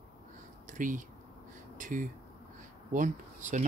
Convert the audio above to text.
3, 2, 1. So now.